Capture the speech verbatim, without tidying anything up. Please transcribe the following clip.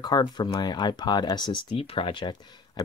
Card from my iPod S S D project. I